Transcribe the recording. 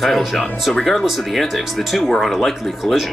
Title shot. So regardless of the antics, the two were on a likely collision.